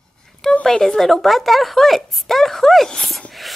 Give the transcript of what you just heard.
Don't bite his little butt. That hurts. That hurts.